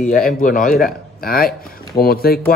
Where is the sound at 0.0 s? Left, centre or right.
Left.